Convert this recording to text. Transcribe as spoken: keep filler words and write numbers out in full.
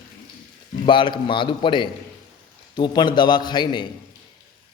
બાળક માંદું પડે તો પણ દવા ખાઈને.